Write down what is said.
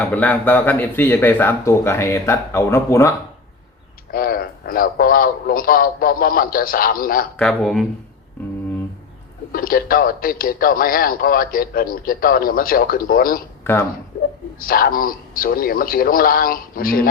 เป็นล่างแต่ว่าคัน FC อยากได้สามตัวก็ให้ตัดเอาเนาะปู่เนาะ เออนั่นแหละเพราะว่าหลวงพ่อบ่มั่นใจสามนะ ครับผม เป็น79ที่79ไม่แห้งเพราะว่า79นี่มันเสียวขึ้นบน ครับ 30นี่มันสีลงล่างมันสีนะ